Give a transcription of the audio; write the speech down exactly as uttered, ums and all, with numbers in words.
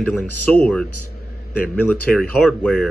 Handling swords, their military hardware.